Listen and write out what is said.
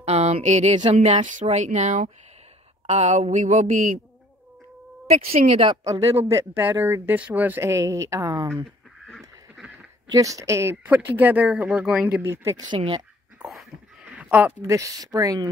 It is a mess right now. We will be fixing it up a little bit better. This was a just a put together. We're going to be fixing it up this spring.